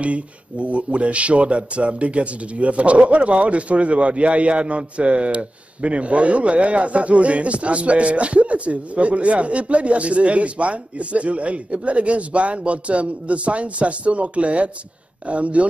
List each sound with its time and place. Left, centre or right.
0.0 s speech: right